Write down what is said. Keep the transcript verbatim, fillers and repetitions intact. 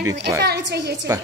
I found it. It's right here. It's right here.